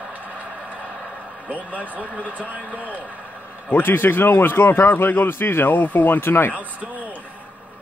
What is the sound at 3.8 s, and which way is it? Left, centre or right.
A man's voice, left.